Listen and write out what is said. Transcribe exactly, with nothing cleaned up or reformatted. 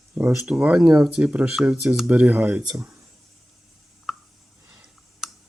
Налаштування в цій прошивці зберігаються.